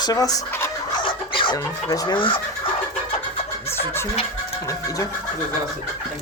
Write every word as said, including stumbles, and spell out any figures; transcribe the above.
Jeszcze was. Em, Weźmiemy. Zrzucimy. Niech idzie. Zaraz.